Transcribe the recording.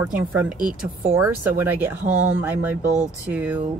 Working from 8 to 4, so when I get home, I'm able to